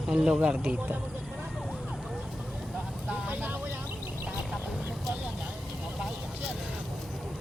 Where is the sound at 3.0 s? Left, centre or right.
Right.